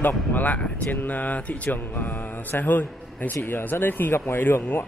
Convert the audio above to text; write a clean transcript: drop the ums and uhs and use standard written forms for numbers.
Độc và lạ trên thị trường xe hơi. Anh chị rất ít khi gặp ngoài đường đúng không ạ?